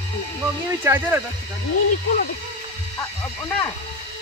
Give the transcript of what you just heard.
Ngo ngimi charger da. Ngimi kulo de. Ona.